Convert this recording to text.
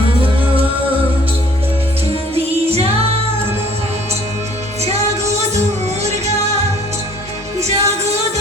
তুমি জাগো, জাগো দুর্গা, জাগো।